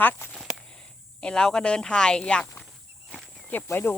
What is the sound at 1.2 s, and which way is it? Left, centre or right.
Speech, centre.